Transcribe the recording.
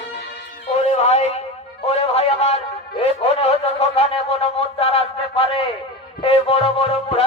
ওরে ভাই, ওরে ভাই আমার, এখানে হয়তো শ্মশানে কোনো মুদ্রার আসতে পারে। এই বড় বড় বুড়া।